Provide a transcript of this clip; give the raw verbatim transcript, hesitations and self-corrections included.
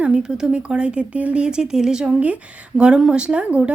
আমি প্রথমে কড়াইতে তেল দিয়েছি, তেলের সঙ্গে গরম মশলা, গোটা।